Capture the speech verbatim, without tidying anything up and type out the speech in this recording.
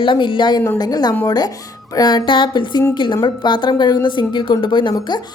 വെള്ളമില്ല എന്നുണ്ടെങ്കിൽ നമ്മുടെ ടാപ്പിൽ, സിങ്കിൽ, നമ്മൾ പാത്രം കഴുകുന്ന സിങ്കിൽ കൊണ്ടുപോയി നമുക്ക്.